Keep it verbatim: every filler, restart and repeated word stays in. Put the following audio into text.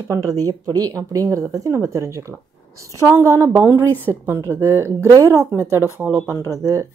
பண்ணுறது எப்படி அப்படிங்கிறத பற்றி நம்ம தெரிஞ்சுக்கலாம். ஸ்ட்ராங்கான பவுண்ட்ரி செட் பண்ணுறது, கிரே ராக் மெத்தடை ஃபாலோ பண்ணுறது.